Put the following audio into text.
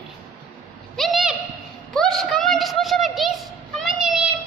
Nenek, push, come on, just push it like this. Come on, Nenek.